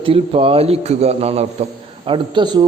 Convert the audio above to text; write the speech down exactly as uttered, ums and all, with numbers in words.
പാലിക്കുക എന്നാണ് അർത്ഥം. അടുത്ത.